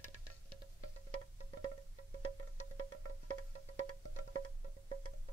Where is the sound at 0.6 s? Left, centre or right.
Right.